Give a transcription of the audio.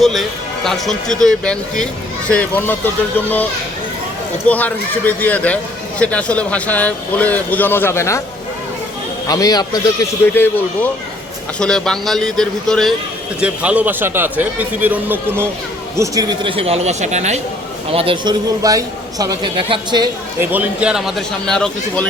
বলে তার সঞ্চিত এই ব্যাংকটি সে বন্যার্তদের জন্য উপহার হিসেবে দিয়ে দেয়, সেটা আসলে ভাষায় বলে বোঝানো যাবে না। আমি আপনাদেরকে শুধু এটাই বলবো, আসলে বাঙালিদের ভিতরে যে ভালোবাসাটা আছে, পৃথিবীর অন্য কোনো গোষ্ঠীর ভিতরে সেই ভালোবাসাটা নাই। আমাদের শরীফুল ভাই সবাইকে দেখাচ্ছে, এই ভলেন্টিয়ার আমাদের সামনে আরও কিছু।